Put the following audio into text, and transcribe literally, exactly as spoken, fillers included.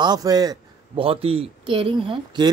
है, बहुत ही केयरिंग है।